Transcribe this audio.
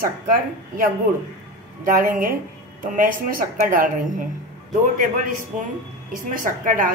शक्कर या गुड़ डालेंगे, तो मैं इसमें शक्कर डाल रही हूँ। 2 टेबल स्पून इसमें शक्कर डाल।